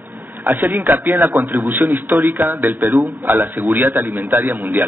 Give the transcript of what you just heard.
Hacer hincapié en la contribución histórica del Perú a la seguridad alimentaria mundial.